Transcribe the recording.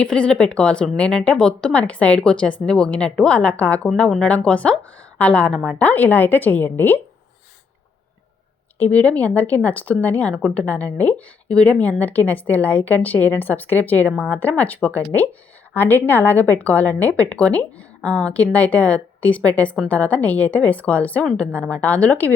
ఫ్రిడ్జ్లో పెట్టుకోవాల్సి ఉంటుంది. ఏంటంటే ఒత్తు మనకి సైడ్కి వచ్చేస్తుంది వంగినట్టు. అలా కాకుండా ఉండడం కోసం అలా అనమాట. ఇలా అయితే చేయండి. ఈ వీడియో మీ అందరికీ నచ్చుతుందని అనుకుంటున్నానండి. ఈ వీడియో మీ అందరికీ నచ్చితే like and share and subscribe చేయడం మాత్రం మర్చిపోకండి. అన్నిటిని అలాగే పెట్టుకోవాలండి. పెట్టుకొని కింద అయితే తీసి పెట్టేసుకున్న తర్వాత నెయ్యి అయితే వేసుకోవాల్సి ఉంటుందన్నమాట. అందులోకి.